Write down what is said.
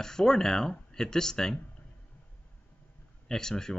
F4 now, hit this thing. XMF.